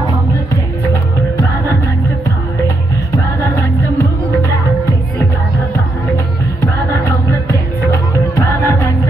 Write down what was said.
On the dance floor, brother likes to party, brother likes to move that desi brother body, brother on the dance floor, brother likes.